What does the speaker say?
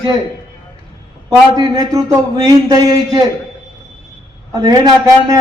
છે, પાર્ટી નેતૃત્વ વિહીન થઈ ગઈ છે અને એના કારણે.